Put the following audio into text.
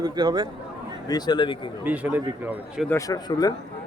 বিক্রি হবে? 20 হলে বিক্রি করবো। 20 হলে বিক্রি হবে। সে দর্শক শুনলেন।